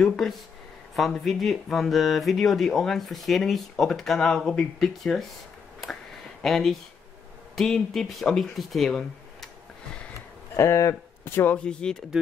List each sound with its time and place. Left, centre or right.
0.0 s speech: centre
6.4 s speech: centre
10.5 s speech: left
11.2 s speech: left
11.5 s speech: centre